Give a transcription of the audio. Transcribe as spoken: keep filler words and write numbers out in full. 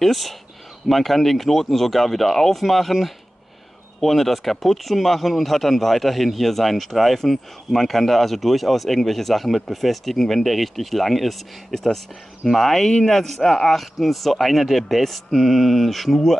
Ist. Man kann den Knoten sogar wieder aufmachen, ohne das kaputt zu machen, und hat dann weiterhin hier seinen Streifen. Und man kann da also durchaus irgendwelche Sachen mit befestigen. Wenn der richtig lang ist, ist das meines Erachtens so einer der besten Schnur.